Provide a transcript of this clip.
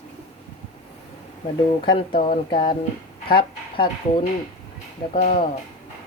มาดูขั้นตอนการพับผ้ากุ้น แล้วก็